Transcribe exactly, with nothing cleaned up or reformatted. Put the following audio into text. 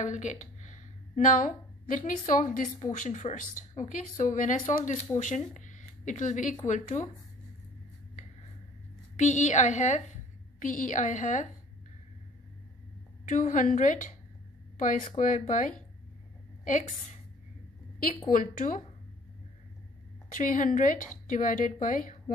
I will get. Now let me solve this portion first. Okay, so when I solve this portion, it will be equal to P E I have, P E I have two hundred pi square by x equal to three hundred divided by.